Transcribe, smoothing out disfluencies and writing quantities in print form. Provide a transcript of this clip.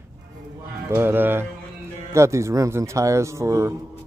But got these rims and tires for